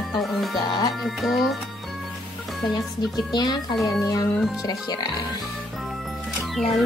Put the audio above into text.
Atau enggak, itu banyak sedikitnya kalian yang kira-kira. Lalu